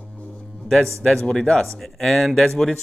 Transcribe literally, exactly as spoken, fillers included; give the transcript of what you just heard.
That's, that's what it does. And that's what it's